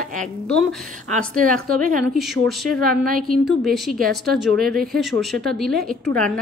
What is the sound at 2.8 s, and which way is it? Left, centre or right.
Speech, right.